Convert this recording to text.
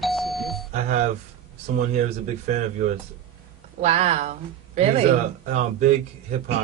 I have someone here who's a big fan of yours. Wow. Really? He's a big hip hop.